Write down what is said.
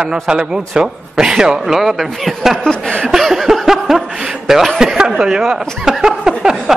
No sale mucho, pero luego te empiezas, te vas dejando llevar.